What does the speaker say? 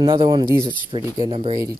Another one of these, which is pretty good, number 80.